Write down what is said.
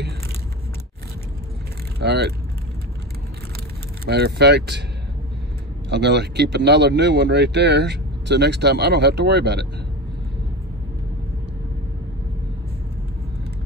All right. Matter of fact, I'm going to keep another new one right there, so next time I don't have to worry about it.